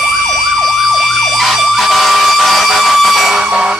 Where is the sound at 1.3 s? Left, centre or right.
Centre.